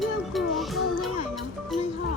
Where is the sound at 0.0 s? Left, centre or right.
Centre.